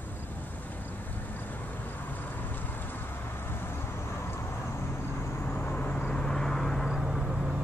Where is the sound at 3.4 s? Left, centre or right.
Left.